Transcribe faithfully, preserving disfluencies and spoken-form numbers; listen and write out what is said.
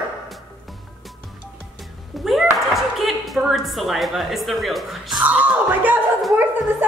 Where did you get bird saliva is the real question. Oh my gosh, that's worse than the